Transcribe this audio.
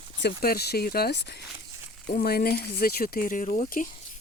Це в перший раз у мене за 4 роки.